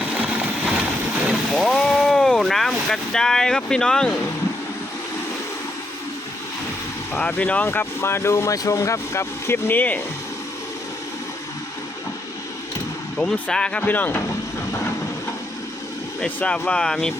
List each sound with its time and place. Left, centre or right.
0.1 s a sound: centre
1.3 s vehicle: centre
7.1 s speech: centre
13.1 s speech: centre
13.8 s speech: left
16.2 s speech: centre